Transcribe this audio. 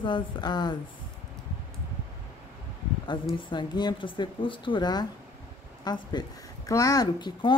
As miçanguinhas para você costurar as peças. Claro que com